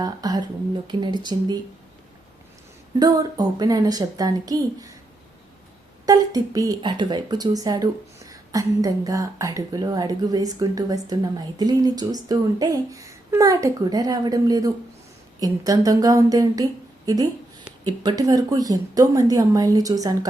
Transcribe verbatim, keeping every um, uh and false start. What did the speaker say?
ఆ రూంలోకి నడిచింది. Door open అయిన శబ్దానికి తల తిప్పి అటువైపు చూశాడు. అందంగా అడుగులో అడుగు వేసుకుంటూ వస్తున్న మైథిలిని చూస్తూ ఉంటే మాట కూడా రావడం లేదు. ఎంత అందంగా ఉందేంటి ఇది? ఇప్పటి వరకు ఎంతో మంది అమ్మాయిల్ని చూశాను.